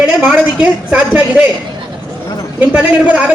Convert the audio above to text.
ವೇಳೆ ಮಾಡೋದಿಕ್ಕೆ ಸಾಧ್ಯ ಇದೆ. ನಿಮ್ ತಲೆ ಇರ್ಬೋದು.